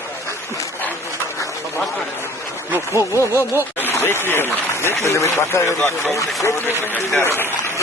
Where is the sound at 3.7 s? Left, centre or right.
Left.